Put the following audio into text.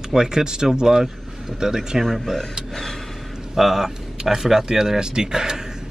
Well, I could still vlog with the other camera, but I forgot the other SD card.